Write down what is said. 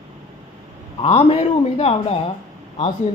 ఆ మేరువు మీద ఆవిడ ఆసీన.